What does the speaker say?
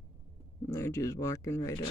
And they're just walking right up.